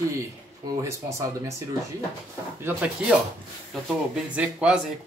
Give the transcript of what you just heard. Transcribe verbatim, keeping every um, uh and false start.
Foi o responsável da minha cirurgia. Já tá aqui, ó. Já tô, bem dizer, quase recuperado.